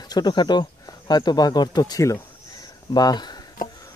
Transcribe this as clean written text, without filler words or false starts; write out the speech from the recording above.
ছোটোখাটো হয়তো বা গর্ত ছিল বা।